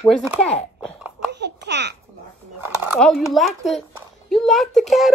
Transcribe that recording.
Where's the cat? Where's the cat? Oh, you locked the cat.